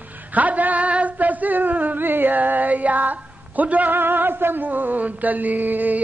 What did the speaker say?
خدست سري يا قدوس متلي.